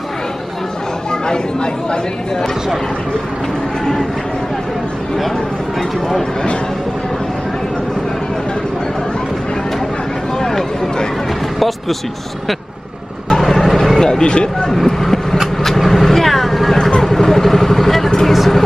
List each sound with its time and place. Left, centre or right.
1.2 s speech: left
5.8 s speech: centre
10.4 s a sound: centre
13.3 s vehicle: centre
14.7 s speech: centre